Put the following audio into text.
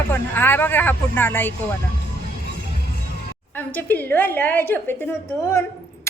पण हा बघा, हा पुढं आला इकोवाला. आमच्या पिल्लू आला झोपेतून उठून.